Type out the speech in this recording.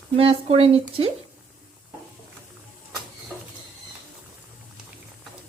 Mash করে নিচ্ছি।